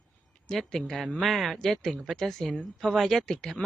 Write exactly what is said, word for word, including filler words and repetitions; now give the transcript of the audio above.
ยายตึงก็มายายตึงก็บ่จักสิเห็นเพราะว่ายายตึง